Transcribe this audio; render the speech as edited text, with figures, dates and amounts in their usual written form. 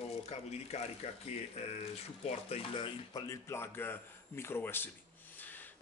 Cavo di ricarica che supporta il plug micro USB.